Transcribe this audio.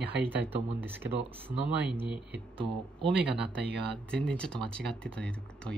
入りたいと思うんですけど、その前に、オメガの値が全然ちょっと間違ってたという。